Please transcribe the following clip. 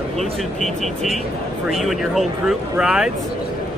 Bluetooth PTT for you and your whole group rides.